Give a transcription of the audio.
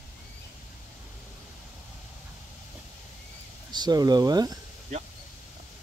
Solo, hè? Ja.